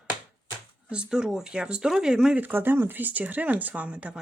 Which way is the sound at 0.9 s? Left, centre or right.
Centre.